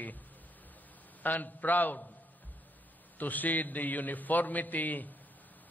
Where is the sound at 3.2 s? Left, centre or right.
Left.